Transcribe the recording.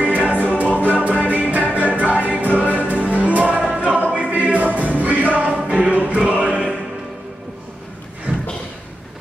As the wolf felt when he met Red Riding Hood. What don't we feel? We don't feel good.